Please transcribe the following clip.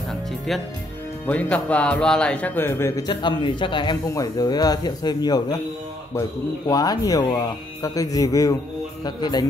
Thẳng chi tiết. Với những cặp loa này chắc về cái chất âm thì chắc là em không phải giới thiệu thêm nhiều nữa, bởi cũng quá nhiều các cái review, các cái đánh.